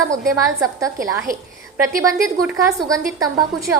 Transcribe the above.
मुद्देमाल जप्त केला आहे. प्रतिबंधित गुटखा, सुगंधित तंबाखूची.